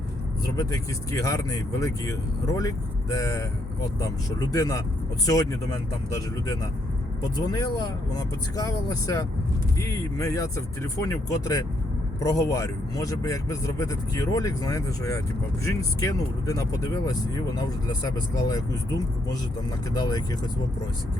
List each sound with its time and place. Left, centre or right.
0.4 s speech: centre
7.2 s speech: centre
19.9 s speech: centre